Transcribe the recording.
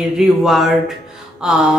Reward.